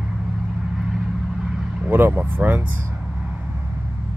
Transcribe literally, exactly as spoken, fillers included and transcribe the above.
What up, my friends?